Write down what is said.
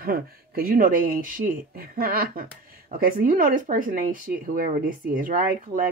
Because you know they ain't shit. Okay, so you know this person ain't shit, whoever this is, right?